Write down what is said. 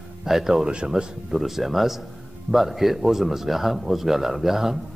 Aytaverishimiz durust emas, balki o'zimizga ham, o'zgalarga ham.